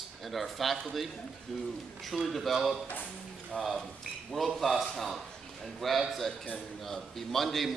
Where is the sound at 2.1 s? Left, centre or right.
Centre.